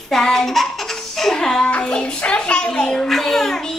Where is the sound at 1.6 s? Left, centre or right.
Left.